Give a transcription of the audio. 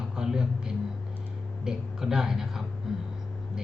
ก็เลือกเป็น เด็กก็ได้นะครับ